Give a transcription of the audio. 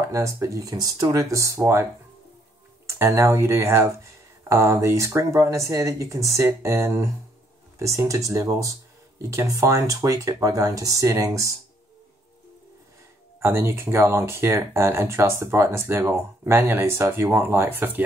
Brightness, but you can still do the swipe. And now you do have the screen brightness here that you can set in percentage levels. You can fine tweak it by going to settings, and then you can go along here and adjust the brightness level manually. So if you want like 58